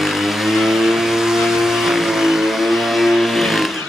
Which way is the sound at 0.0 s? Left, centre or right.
Centre.